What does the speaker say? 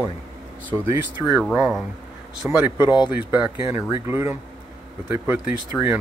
So these three are wrong. Somebody put all these back in and reglued them, but they put these three in